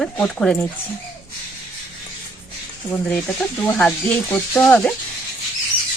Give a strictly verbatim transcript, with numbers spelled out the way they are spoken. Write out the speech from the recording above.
Coat করে নিচ্ছি। তো বন্ধুরা, এটা তো দু হাত দিয়েই করতে হবে।